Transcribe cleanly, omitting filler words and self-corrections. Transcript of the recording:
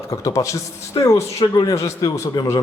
Kto patrzy z tyłu, szczególnie, że z tyłu sobie możemy